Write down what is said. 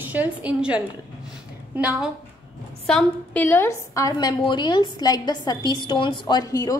In general. Now, some pillars are memorials like the Sati stones or hero